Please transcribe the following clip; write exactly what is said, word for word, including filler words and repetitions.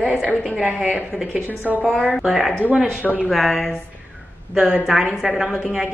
That is everything that I had for the kitchen so far, but I do want to show you guys the dining set that I'm looking at.